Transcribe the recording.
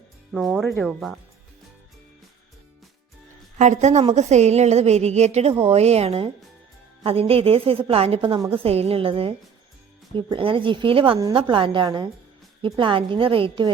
100 രൂപ. അടുത്ത നമുക്ക് സെയിലിനുള്ളത് വെരിഗേറ്റഡ് ഹോയയാണ്. അതിന്റെ ഇതേ സൈസ് പ്ലാന്റ് ഇപ്പോൾ നമുക്ക് സെയിലിനുള്ളത്. ഈ അങ്ങനെ ജിഫിയിൽ വന്ന പ്ലാന്റാണ്. ഈ പ്ലാന്റിന് റേറ്റ്.